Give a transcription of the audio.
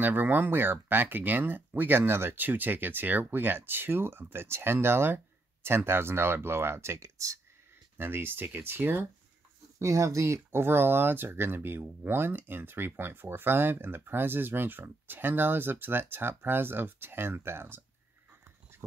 Everyone, we are back again. We got another two tickets here. We got two of the $10, $10,000 blowout tickets. Now these tickets here, we have the overall odds are going to be 1 in 3.45, and the prizes range from $10 up to that top prize of 10,000. Let's go.